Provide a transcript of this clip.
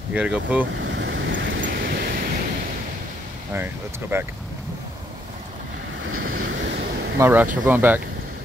You got to go poo? All right, let's go back. Come on, Rox, we're going back.